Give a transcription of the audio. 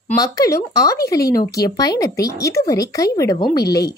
மக்களும் ஆவிகளை நோக்கிய பயணத்தை இதுவரை கைவிடவும் இல்லை.